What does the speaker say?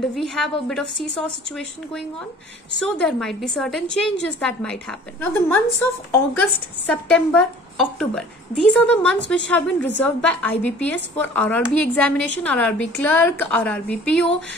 We have a bit of seesaw situation going on, so there might be certain changes that might happen. Now the months of August, September, October, these are the months which have been reserved by IBPS for RRB examination, RRB clerk, RRB PO.